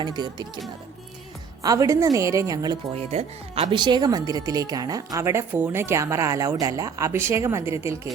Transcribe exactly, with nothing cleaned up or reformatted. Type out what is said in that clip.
പണി തീർത്തിരിക്കുന്നത്. അവിടുന്ന് നേരെ ഞങ്ങൾ പോയത് അഭിഷേക മന്ദിരത്തിലേക്കാണ്. അവിടെ phone, camera allowed അല്ല. അഭിഷേക മന്ദിരത്തിൽ.